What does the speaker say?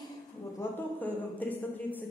Вот лоток 330.